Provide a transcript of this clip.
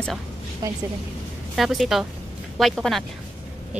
So, 0.7. Tapos ito, white coconut.